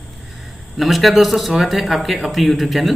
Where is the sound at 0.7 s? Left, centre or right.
Centre.